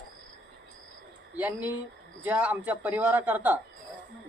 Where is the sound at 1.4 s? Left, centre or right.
Centre.